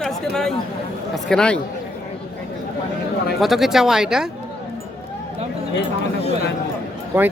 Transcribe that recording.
আজকে নাই। আজকে নাই। কত কি চাওয়া এটা?